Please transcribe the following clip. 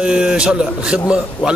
ان شاء الله الخدمة.